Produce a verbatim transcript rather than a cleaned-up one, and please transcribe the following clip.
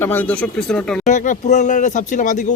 মাদি দর্শক, পিছনেরটা একটা পুরান লাইনের সাপচিলা মাদি।